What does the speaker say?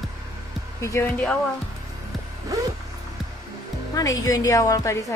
Hijau yang di awal. Mana hijau yang di awal tadi saya?